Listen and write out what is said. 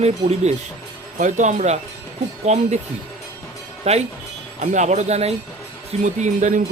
পরিবেশ হয়তো আমরা খুব কম দেখি। তাই আমি আবারও জানাই শ্রীমতী ইন্দ্রাণী।